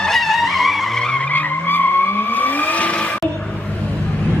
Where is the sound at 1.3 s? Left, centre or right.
Left.